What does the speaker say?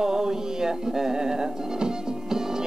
Oh yeah.